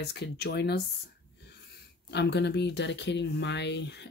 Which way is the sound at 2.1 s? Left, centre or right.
Left.